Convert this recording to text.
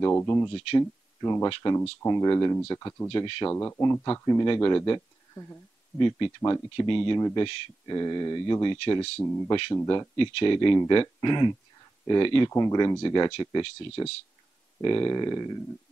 Olduğumuz için Cumhurbaşkanımız kongrelerimize katılacak inşallah. Onun takvimine göre de büyük bir ihtimal 2025 yılı içerisinin başında ilk çeyreğinde il kongremizi gerçekleştireceğiz.